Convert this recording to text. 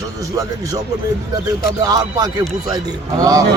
শুভাকাঙ্ক্ষী সকল মেয়ে দুনিয়া থেকে তাদের আর পাকে পৌঁছায় দিন।